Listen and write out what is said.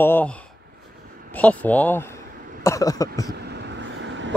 Pothwa.